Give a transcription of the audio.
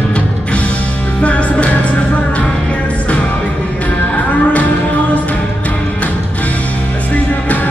The first birds to fly gets all the arrows. I see the.